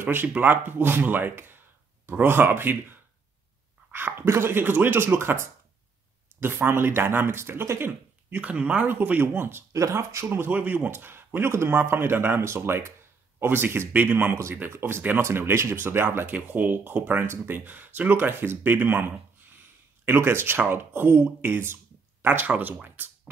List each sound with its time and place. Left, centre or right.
0.0 s speech: right
8.3 s speech: right
8.8 s speech: right
9.8 s speech: right
10.3 s speech: right